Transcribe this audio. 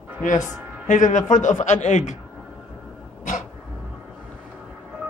Yes, he's in the front of an egg.